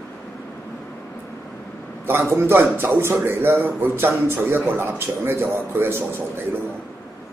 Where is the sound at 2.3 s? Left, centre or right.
Right.